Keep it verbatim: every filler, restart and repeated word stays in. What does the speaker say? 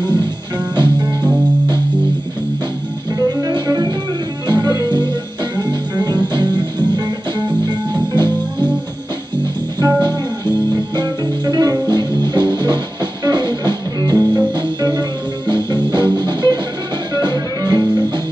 (no speech)